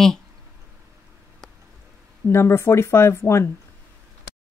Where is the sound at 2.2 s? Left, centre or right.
Left.